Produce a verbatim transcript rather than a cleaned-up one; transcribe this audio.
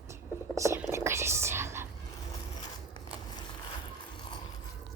Şimdi karıştıralım.